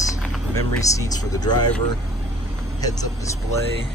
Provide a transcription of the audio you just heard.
Memory seats for the driver, heads-up display.